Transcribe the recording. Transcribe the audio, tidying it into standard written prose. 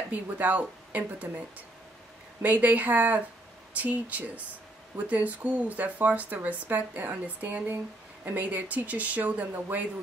Be without impediment. May they have teachers within schools that foster respect and understanding, and may their teachers show them the way.